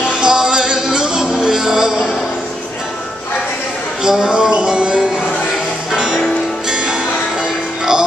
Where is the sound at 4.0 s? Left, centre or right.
Centre.